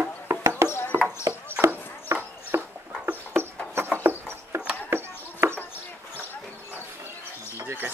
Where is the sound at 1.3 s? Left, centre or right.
Right.